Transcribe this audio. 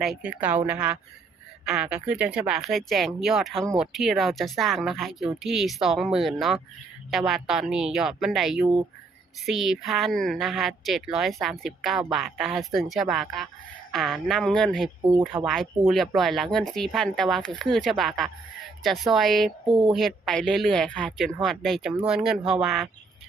ได้คือเก่านะคะ ก็คือจังฉบาเคยแจ้งยอดทั้งหมดที่เราจะสร้างนะคะ อยู่ที่20,000เนาะแต่ว่าตอนนี้ยอดมันได้อยู่4,000นะคะ739 บาทนะคะ ซึ่งฉบาก็ นำเงินให้ปูถวายปูเรียบร้อยแล้วเงิน4,000แต่ว่าก็คือฉบาก็ จะซอยปูเฮ็ดไปเรื่อยๆค่ะ จนฮอดได้จำนวนเงินเพราะว่า